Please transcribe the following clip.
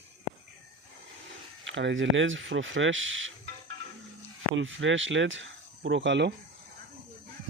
আর এই যে লেজ পুরো fresh, full fresh লেজ, পুরো কালো।